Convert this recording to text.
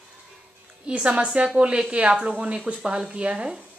इस समस्या को लेके आप लोगों ने कुछ पहल किया है?